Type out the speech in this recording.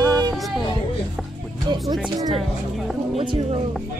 What's your role?